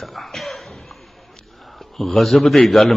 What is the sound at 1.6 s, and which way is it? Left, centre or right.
A man's voice, centre.